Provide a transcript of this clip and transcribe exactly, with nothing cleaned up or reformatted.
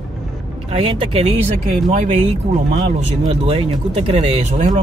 Hay gente que dice que no hay vehículo malo sino el dueño. ¿Qué usted cree de eso? Déjelo.